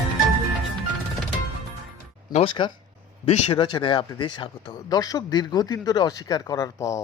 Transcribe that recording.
নমস্কার, বিশ্বের রচনায় আপনাদের স্বাগত। দর্শক, দীর্ঘদিন ধরে অস্বীকার করার পর।